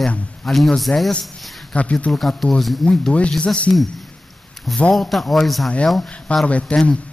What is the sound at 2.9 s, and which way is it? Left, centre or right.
Speech, centre.